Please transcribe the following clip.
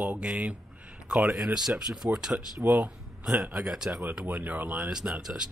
Game. Caught an interception for a touch. Well, I got tackled at the 1 yard line. It's not a touchdown.